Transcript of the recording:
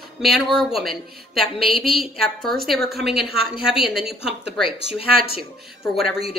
Man or a woman, that maybe at first they were coming in hot and heavy and then you pumped the brakes. You had to for whatever you